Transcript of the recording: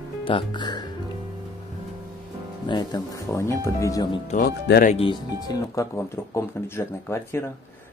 Так, на этом фоне подведем итог. Дорогие зрители, ну как вам трехкомнатная бюджетная квартира?